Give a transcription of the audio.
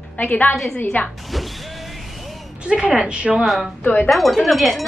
来给大家见识一下。就是看起来很凶啊。对，但我真的不是。